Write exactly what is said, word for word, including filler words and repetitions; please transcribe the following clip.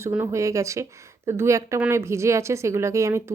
শুকনো হয়ে গেছে। তো দু একটা মনে হয় ভিজে আছে, সেগুলোকেই আমি।